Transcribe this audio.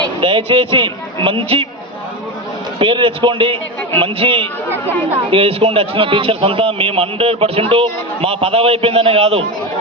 దయచేసి మంచి పేరు తెచ్చుకోండి, మంచి చేసుకోండి. వచ్చిన టీచర్స్ అంతా మేము 100% మా పదవి అయిపోయిందనే కాదు.